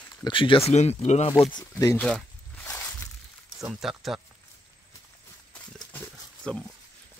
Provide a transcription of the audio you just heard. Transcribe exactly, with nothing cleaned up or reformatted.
Look, she just learned learn about danger. Some tack tack. Some.